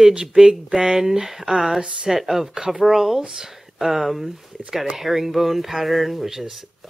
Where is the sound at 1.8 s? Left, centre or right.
Right.